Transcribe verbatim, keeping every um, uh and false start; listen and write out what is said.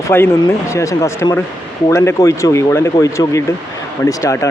ഓഫായി നിന്ന് ശേഷം കസ്റ്റമർ കൂളന്റൊക്കെ ഒഴിച്ച് നോക്കി. കൂളന്റൊക്കെ ഒഴിച്ച് നോക്കിയിട്ട് വണ്ടി സ്റ്റാർട്ടാണ്.